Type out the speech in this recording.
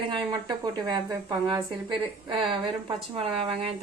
வெங்காயம் மட்டும் போட்டு வேக வைப்பாங்க. சில பேர் வெறும் பச்சை மிளகா வெங்காயம்.